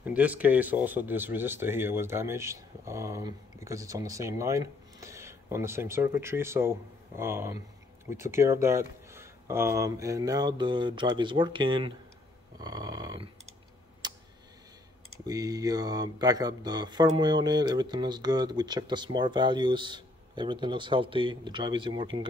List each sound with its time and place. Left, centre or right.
0.0 s speech: centre
12.5 s a sound: centre
14.0 s tick: centre
15.2 s speech: centre